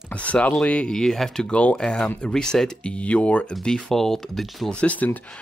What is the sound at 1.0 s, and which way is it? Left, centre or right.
Speech, centre.